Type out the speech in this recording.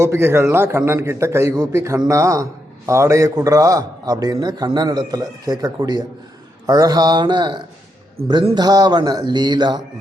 கோபிகைகள்லாம் கண்ணன் கிட்ட கைகூப்பி கண்ணா ஆடைய குடுறா அப்படின்னு கண்ணனிடத்துல கேட்கக்கூடிய அழகான பிருந்தாவன லீலா.